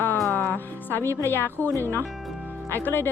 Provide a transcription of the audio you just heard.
สามีภรรยาคู่หนึ่งเนาะ ไอก็เลยเดิน